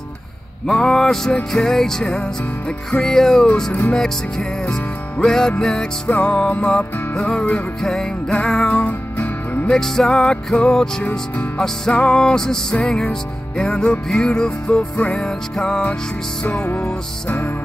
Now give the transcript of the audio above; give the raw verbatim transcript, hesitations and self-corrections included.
Martian Cajuns and Creoles and Mexicans, rednecks from up the river came down. We mixed our cultures, our songs and singers in the beautiful French country soul sound.